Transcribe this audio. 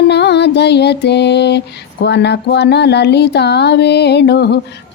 నాదయతే క్వన క్వన Lalitha వేణుః.